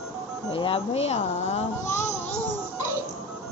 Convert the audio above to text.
Baya-baya.